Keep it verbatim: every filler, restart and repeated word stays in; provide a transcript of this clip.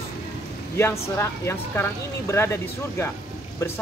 Yang, yang sekarang ini berada di surga.